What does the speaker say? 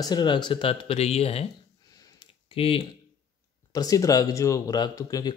आश्रय राग से तात्पर्य यह है कि प्रसिद्ध राग, जो राग तो क्योंकि